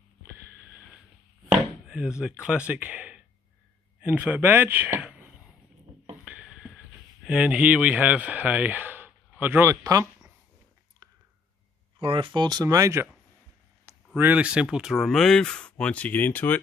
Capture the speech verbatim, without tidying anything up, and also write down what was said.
There's the classic info badge. And here we have a hydraulic pump for a Fordson Major. Really simple to remove once you get into it.